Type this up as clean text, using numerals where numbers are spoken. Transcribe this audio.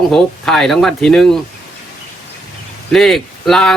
6 ท้ายรางวัลที่ 1 เลขล่า